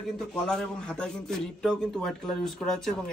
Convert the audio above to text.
কিন্তু কলার এবং হাতায় কিন্তু রিপটাও কিন্তু white colour use করা হচ্ছে এবং।